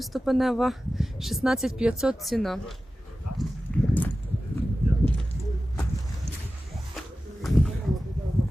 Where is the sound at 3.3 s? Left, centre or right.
Left.